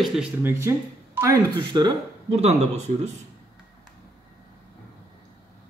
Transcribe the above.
Eşleştirmek için aynı tuşlara buradan da basıyoruz.